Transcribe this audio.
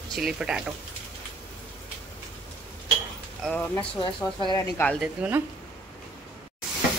Chilli potato. मैं soya sauce वगैरह निकाल देती हूँ ना।